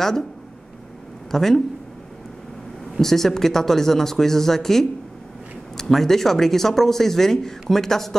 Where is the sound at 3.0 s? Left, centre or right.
Centre.